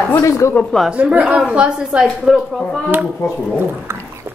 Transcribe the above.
What is Google Plus? Remember, Google Plus is like little profile. Google Plus was over.